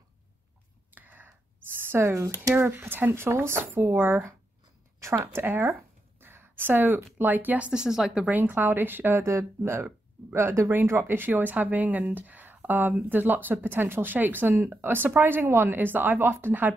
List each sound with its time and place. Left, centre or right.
0.9 s a sound: right
2.6 s speech: right
5.0 s a sound: right
6.6 s speech: right
7.7 s speech: centre
8.2 s speech: right
9.2 s speech: right
10.3 s speech: right
10.9 s speech: right